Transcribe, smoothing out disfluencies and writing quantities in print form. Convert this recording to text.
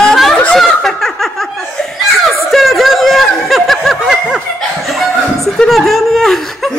C'était la dernière. C'était la dernière.